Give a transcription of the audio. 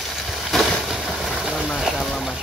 ما شاء الله ما.